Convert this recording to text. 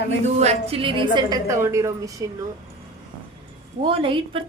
ಇದು actually recent ಆಗಿ ತಗೊಂಡಿರೋ ಮಿಷಿನ್ನು. ಓ, ಲೈಟ್.